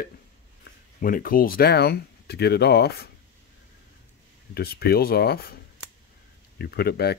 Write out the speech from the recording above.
When it cools down, to get it off, it just peels off. You put it back.